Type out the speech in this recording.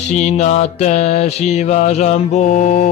Shinate Shiva Jambo.